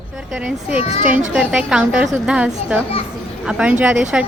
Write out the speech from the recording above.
तर currency exchange करता एक काउंटरसुद्धा असतं. आपण ज्या देशात.